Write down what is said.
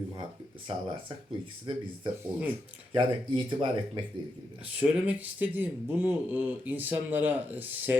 Uyum sağlarsak bu ikisi de bizde olur. Yani itibar etmekle ilgili biraz. Söylemek istediğim bunu insanlara.